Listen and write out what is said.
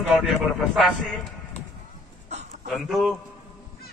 Kalau dia berprestasi, tentu.